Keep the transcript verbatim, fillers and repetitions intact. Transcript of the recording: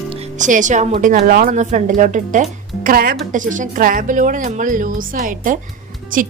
ശേഷം ആ മുടി നല്ലോണം ഒന്ന് ഫ്രണ്ടിലോട്ടിട്ട് ക്രാബ് ഇട്ട ശേഷം ക്രാബിലൂടെ നമ്മൾ ലൂസായിട്ട്.